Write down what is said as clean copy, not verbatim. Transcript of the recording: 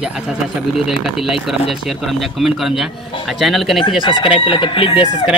अच्छा से अच्छा वीडियो देखे खातिर लाइक करम जा, शेयर करम जा, कमेंट करम जा। आ चैनल के नहीं जा सब्सक्राइब कर तो प्लीज भी सब्सक्राइब।